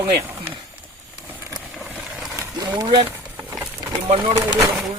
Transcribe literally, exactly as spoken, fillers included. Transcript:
ഇത് മുഴുവൻ ഈ മണ്ണോട് കൂടിയുള്ള മുഴുവൻ.